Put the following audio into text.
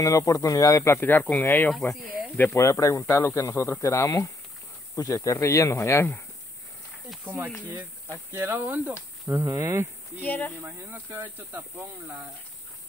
La oportunidad de platicar con ellos, pues, de poder preguntar lo que nosotros queramos. Pucha, qué rellenos allá. Y como aquí era hondo. Y me imagino que ha hecho tapón la.